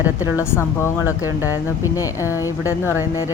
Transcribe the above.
തരത്തിലുള്ള സംഭവങ്ങളൊക്കെ ഉണ്ടായിരുന്നു. പിന്നെ ഇവിടെ എന്ന് പറയുന്നത്.